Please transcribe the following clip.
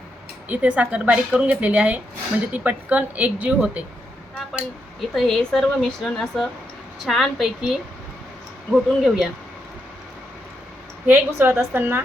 इथे साखर बारीक करून घेतलेली आहे, म्हणजे ती पटकन एकजीव होते. आपण इथं हे सर्व मिश्रण असं छानपैकी घोटून घेऊया. हे घुसळत असताना.